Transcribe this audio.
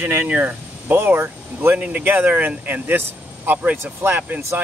And your blower blending together, and this operates a flap inside.